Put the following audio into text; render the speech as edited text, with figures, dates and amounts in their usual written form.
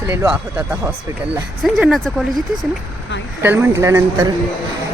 आलेलो आहोत आता हॉस्पिटलला. संजनाचं कॉलेज इथेच आहे ना? हॉस्पिटल म्हटल्यानंतर.